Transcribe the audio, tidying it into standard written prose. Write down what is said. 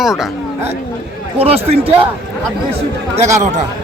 15টা। হ্যাঁ, খরচ তিনটা আর দেশি 11টা।